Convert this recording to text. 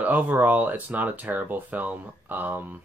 But overall, it's not a terrible film.